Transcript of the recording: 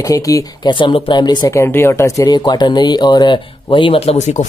देखें कि कैसे हम लोग प्राइमरी, सेकेंडरी और टर्शियरी, क्वाटरनरी और वही मतलब उसी को।